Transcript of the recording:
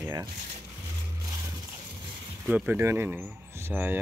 Ya. Dua bedengan ini saya